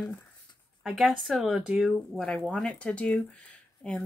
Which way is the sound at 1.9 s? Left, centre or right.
Centre.